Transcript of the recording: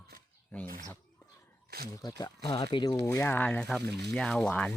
นี่นะครับ นี่ก็จะพาไปดูหญ้านะครับหนึ่งหญ้าหวาน